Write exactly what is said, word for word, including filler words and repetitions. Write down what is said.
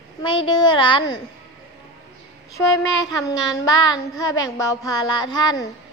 ไม่ดื้อรั้น ช่วยแม่ทำงานบ้านเพื่อแบ่งเบาภาระท่าน